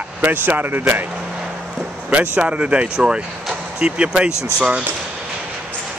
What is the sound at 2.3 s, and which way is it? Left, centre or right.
Speech, right.